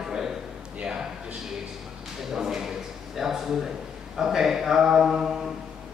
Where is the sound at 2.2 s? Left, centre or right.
Centre.